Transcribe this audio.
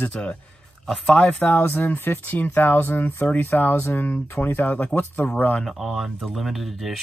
It's a 5,000, 15,000, 30,000, 20,000? Like, what's the run on the limited edition?